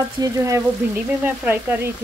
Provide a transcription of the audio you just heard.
ये जो है वो भिंडी में मैं फ्राई कर रही थी।